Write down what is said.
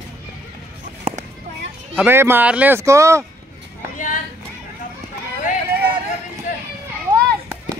अबे मार ले उसको।